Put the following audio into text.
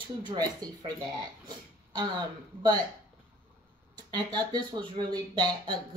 Too dressy for that. But I thought this was really a